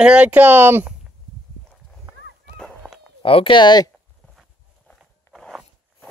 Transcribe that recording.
Here I come. Okay.